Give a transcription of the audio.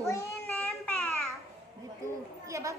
Ini nempel. Gitu. Iya bagus.